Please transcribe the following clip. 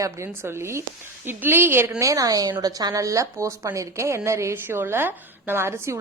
அப்படின்னு சொல்லி. இட்லி ஏற்கனவே நான் என்னோட சேனல்ல போஸ்ட் பண்ணியிருக்கேன், என்ன ரேஷியோல நம்ம அரிசி.